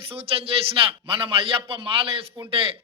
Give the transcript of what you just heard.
సూచన చేసిన మనం అయ్యప్ప మాల వేసుకుంటే.